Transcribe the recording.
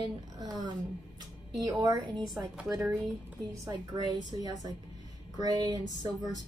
Eeyore, and he's like glittery. He's like gray, so he has like gray and silver.